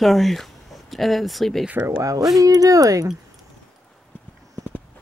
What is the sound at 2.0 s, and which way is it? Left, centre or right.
Speech, right.